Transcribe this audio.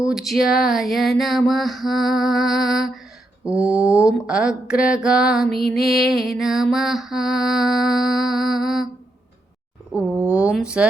ಪೂಜ್ಯಾಯ ನಮಃ. ಓಂ ಅಗ್ರಗಾಮಿನೇ ನಮಃ. ಓಂ.